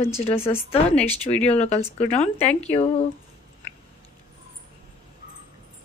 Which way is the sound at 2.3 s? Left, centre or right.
Centre.